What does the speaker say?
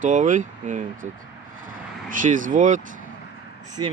Готовий. Він тут 6 вольт, 7.